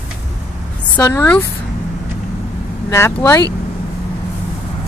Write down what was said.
Sunroof, map light.